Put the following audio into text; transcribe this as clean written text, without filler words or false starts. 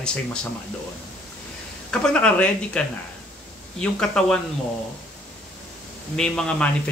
Sa'yo masama doon. Kapag naka-ready ka na, yung katawan mo, may mga manifestation.